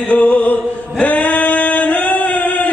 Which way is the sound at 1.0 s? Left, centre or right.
Left.